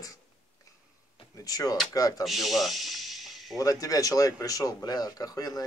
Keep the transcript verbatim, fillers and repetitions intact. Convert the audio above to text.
Ну чё, как там дела? Вот от тебя человек пришел, бля, как охуенная.